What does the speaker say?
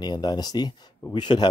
Dynasty, but we should have